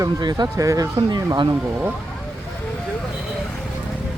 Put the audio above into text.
중에서 제일 손님이 많은 곳.